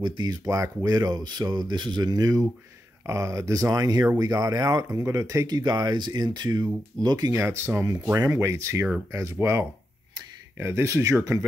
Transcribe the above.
With these Black Widows. So this is a new design here we got out. I'm going to take you guys into looking at some gram weights here as well. This is your conventional.